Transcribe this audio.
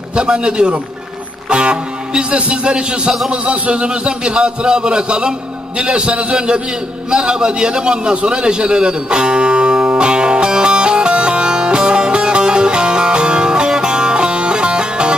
Temenni ediyorum. Biz de sizler için sazımızdan sözümüzden bir hatıra bırakalım. Dilerseniz önce bir merhaba diyelim, ondan sonra neşelenelim.